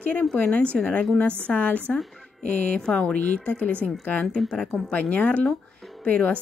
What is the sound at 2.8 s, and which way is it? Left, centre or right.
Speech, left.